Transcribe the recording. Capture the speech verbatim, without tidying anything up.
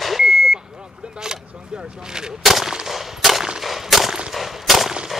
一个靶子上连打两枪，第二枪有。